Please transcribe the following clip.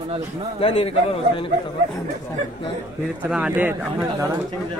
Na nirikama Rosani kattako? Nirikjaba ade, apa dara.